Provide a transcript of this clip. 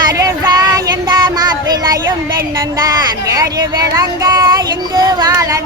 இந்த மாப்பிள்ளையும் பெண்ணும் தான் வேறு விளங்க இங்கு வாழ.